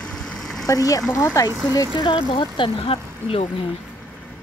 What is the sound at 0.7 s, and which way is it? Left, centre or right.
Speech, left.